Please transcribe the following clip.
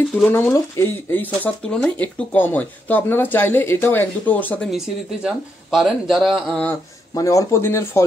তুলনামূলক এই শশার তুলনায় একটু কম হয়। তো আপনারা চাইলে এটাও এক দুটো ওর সাথে মিশিয়ে দিতে চান পারেন, যারা মানে অল্প দিনের ফল।